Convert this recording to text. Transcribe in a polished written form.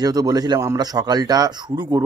যেহেতু বলেছিলাম আমরা সকালটা শুরু করব।